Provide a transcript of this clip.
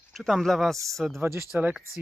Czytam dla Was 20 lekcji.